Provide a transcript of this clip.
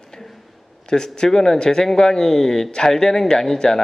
저거는 재생관이 잘 되는 게 아니잖아.